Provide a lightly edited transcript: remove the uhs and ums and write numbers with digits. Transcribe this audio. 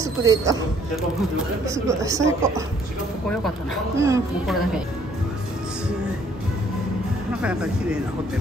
くれた。すごい、最高。ここ良かったな。うん。もうこれだけ。なかなか綺麗なホテル。